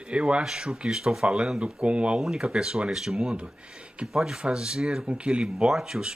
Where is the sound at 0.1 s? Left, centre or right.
Right.